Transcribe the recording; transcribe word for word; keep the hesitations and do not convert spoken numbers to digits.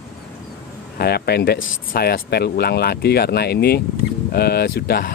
Saya pendek, saya setel ulang lagi karena ini eh, sudah.